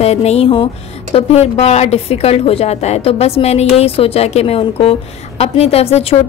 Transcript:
नहीं हो तो फिर बड़ा डिफ़िकल्ट हो जाता है। तो बस मैंने यही सोचा कि मैं उनको अपनी तरफ से छोटी।